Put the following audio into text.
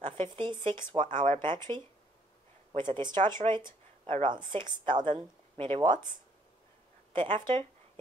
A 56 watt-hour battery with a discharge rate around 6,000 milliwatts. Then after,